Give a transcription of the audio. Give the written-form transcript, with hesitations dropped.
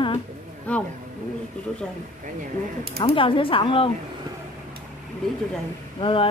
Hả? Không, không cho sửa soạn. Không cho sửa soạn luôn. Biết sửa soạn. Rồi.